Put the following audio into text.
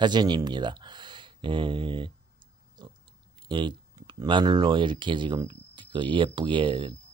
사진입니다. 마늘로 이렇게 지금 예쁘게.